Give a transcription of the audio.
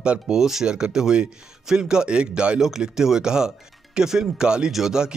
पर post share करते हुए फिल्म का एक डायलॉग लिखते हुए कहा कि फिल्म काली जोधा की।